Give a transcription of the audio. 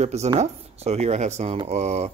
Drip is enough. So here I have some